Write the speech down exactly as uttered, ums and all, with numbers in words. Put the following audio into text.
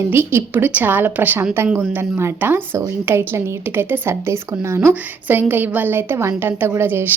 ఇప్పుడు చాలా ప్రశాంతంగా ఉందన్నమాట. సో ఇంకా ఇట్లా నీట్గా అయితే సర్దేసుకున్నాను. సో ఇంకా ఇవాళ అయితే వంట అంతా కూడా చేసి.